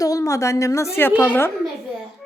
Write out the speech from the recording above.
De olmadı annem, nasıl yapalım? Mi bir?